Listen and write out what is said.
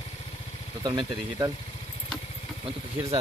Totalmente digital. Uantukua jíri.